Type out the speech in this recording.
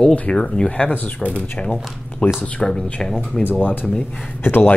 Old here and you haven't subscribed to the channel, please subscribe to the channel. It means a lot to me. Hit the like.